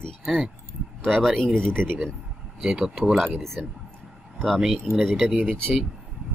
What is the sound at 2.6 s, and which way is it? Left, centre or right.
Speech, centre.